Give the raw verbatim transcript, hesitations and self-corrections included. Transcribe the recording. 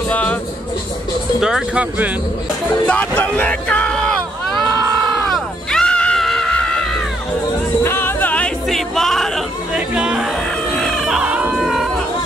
Third cup in. Not the liquor! Ah! Not the icy bottoms, nigga! Ah!